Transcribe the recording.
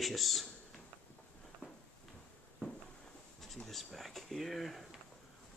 See this back here.